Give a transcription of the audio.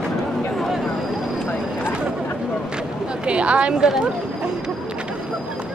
Okay, I'm gonna.